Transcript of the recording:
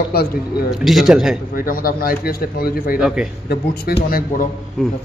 Plus digital, হ্যাঁ। এটার মধ্যে আপনার আইপিএস টেকনোলজি পাইরা। এটা বুট স্পেস অনেক বড়।